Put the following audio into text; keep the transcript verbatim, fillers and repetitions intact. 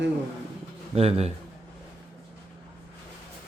네네.